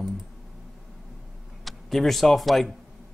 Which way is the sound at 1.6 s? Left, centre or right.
Centre.